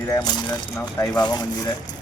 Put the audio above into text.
आहे. मंदिराचं नाव साईबाबा मंदिर आहे.